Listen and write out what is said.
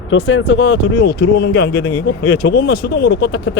저 센서가 들어오는 게 안개등이고, 예, 저것만 수동으로 껐다 켰다.